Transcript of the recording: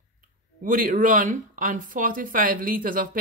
Would it run on 45 liters of